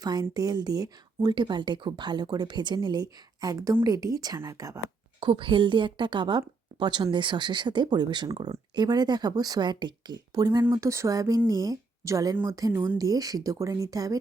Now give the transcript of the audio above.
Fine তেল দিয়ে উল্টে পাল্টে খুব ভালো করে ভেজে নিলেই একদম রেডি ছানার কাবাব। খুব হেলদি একটা কাবাব পছন্দের সসের সাথে পরিবেশন করুন। এবারে দেখাবো সয়া টিক্কি। পরিমাণ মতো সয়াবিন নিয়ে জলের মধ্যে নুন দিয়ে সিদ্ধ করে নিতে হবে।